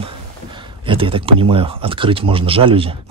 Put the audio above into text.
Это, я так понимаю, открыть можно жалюзи.